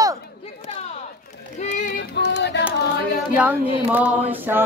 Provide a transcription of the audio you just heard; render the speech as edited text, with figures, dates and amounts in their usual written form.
기쁘다. 기쁘다. 영님 오셔.